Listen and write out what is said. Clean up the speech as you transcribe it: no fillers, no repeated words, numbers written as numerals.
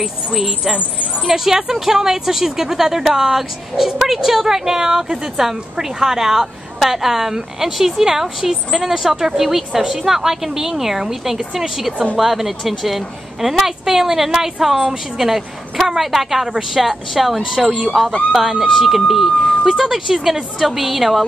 Sweet, and you know, she has some kennel mates, so she's good with other dogs. She's pretty chilled right now because it's pretty hot out, but and she's, you know, she's been in the shelter a few weeks, so she's not liking being here, and we think as soon as she gets some love and attention and a nice family and a nice home, she's gonna come right back out of her shell and show you all the fun that she can be. We still think she's gonna still be, you know, a